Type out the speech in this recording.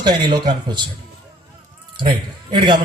ఆయన ఈ లోకానికి వచ్చాడు? రైట్, ఇక్కడ.